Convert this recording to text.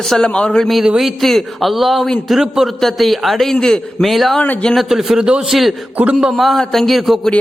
வஸல்லம் அவர்கள் மீது வைத்து அல்லாஹ்வின் திருப்பொருத்தத்தை அடைந்து மேலான ஜன்னத்துல் ஃபிர்தௌஸில் குடும்பமாக தங்கியிருக்கக்கூடிய